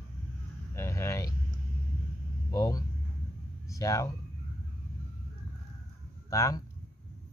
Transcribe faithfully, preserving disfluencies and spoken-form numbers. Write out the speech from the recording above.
Hai, bốn, sáu, tám.